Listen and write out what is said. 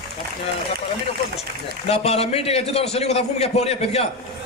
Θα παραμείνει ο κόσμος. Να παραμείνει, γιατί τώρα σε λίγο θα βγούμε για πορεία, παιδιά.